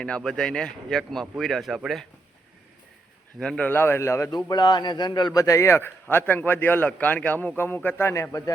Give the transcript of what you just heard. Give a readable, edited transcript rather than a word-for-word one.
આ બધાને એકમાં પૂર્યા છે આપણે. જનરલ આવે એટલે હવે દુબળા અને જનરલ બધા એક, આતંકવાદી અલગ, કારણ કે અમુક અમુક હતા ને બધા.